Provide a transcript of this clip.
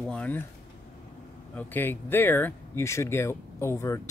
One. Okay, there you should get over